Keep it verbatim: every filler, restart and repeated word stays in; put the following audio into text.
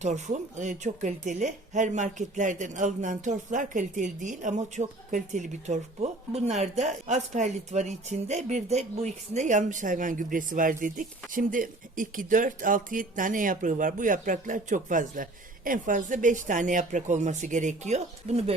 Torfum çok kaliteli. Her marketlerden alınan torflar kaliteli değil ama çok kaliteli bir torf bu. Bunlar da az perlit var içinde. Bir de bu ikisinde yanmış hayvan gübresi var dedik. Şimdi iki, dört, altı, yedi tane yaprağı var. Bu yapraklar çok fazla. En fazla beş tane yaprak olması gerekiyor. Bunu böyle